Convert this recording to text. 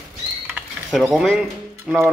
Se lo comen una.